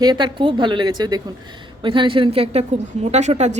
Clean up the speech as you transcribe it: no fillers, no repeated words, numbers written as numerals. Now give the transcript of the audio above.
খেয়ে তার খুব ভালো লেগেছে। দেখুন ওইখানে সেদিনকে একটা খুব মোটা সোটা।